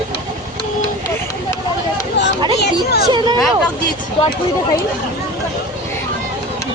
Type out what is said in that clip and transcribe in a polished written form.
আরে দিচ্ছে না। চটপটি দেখাই।